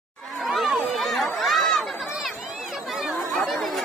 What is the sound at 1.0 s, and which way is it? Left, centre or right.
Chatter, centre.